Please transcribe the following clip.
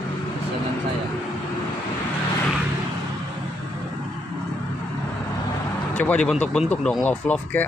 Pesanan saya. Coba dibentuk-bentuk dong, love-love kayak.